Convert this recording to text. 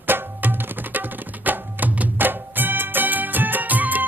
(no speech)